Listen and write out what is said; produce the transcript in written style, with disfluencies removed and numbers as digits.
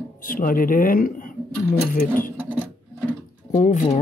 Slide it in, move it over.